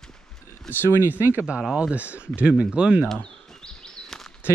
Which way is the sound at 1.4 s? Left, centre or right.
Right.